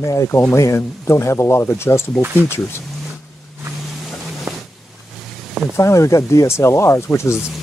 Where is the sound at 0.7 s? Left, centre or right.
Left.